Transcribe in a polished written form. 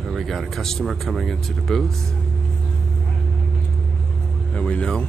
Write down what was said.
We got a customer coming into the booth, and we know.